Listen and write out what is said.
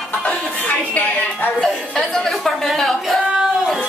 I can't. That's the only part I know.